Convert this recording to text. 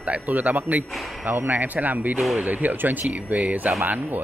Tại Toyota Bắc Ninh. Và hôm nay em sẽ làm video để giới thiệu cho anh chị về giá bán của